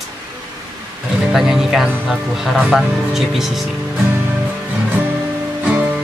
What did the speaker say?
Mari kita nyanyikan lagu Harapanku JPCC.